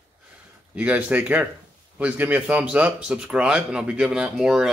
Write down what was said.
You guys take care. Please give me a thumbs up, subscribe, and I'll be giving out more